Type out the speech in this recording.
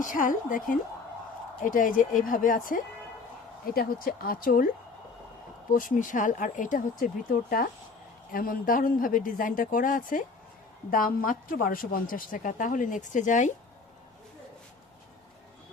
শাল দেখেন, এটা এই যে এইভাবে আছে, এটা হচ্ছে আঁচল পশমি শাল, আর এটা হচ্ছে ভিতরটা, এমন দারুণভাবে ডিজাইনটা করা আছে। দাম মাত্র 1250 টাকা। তাহলে নেক্সটে যাই।